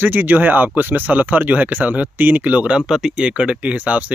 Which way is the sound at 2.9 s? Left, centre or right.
Centre.